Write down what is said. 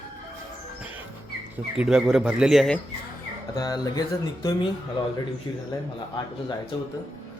Kit bag वगैरे भरलेली आहे. आता लगेचच निघतोय मी. मला ऑलरेडी उशीर झाला आहे. मला 8 वाजता जायचं होतं.